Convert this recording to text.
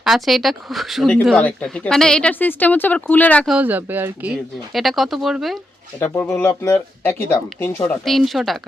আচ্ছা, এটা খুব সুন্দর। আরেকটা, ঠিক আছে? মানে এটার সিস্টেম হচ্ছে আবার খুলে রাখাও যাবে আর কি। জি। এটা কত পড়বে? এটা পড়বে হলো আপনার একই দাম, 300 টাকা। 300 টাকা।